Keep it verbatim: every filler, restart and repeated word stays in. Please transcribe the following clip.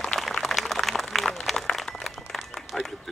I could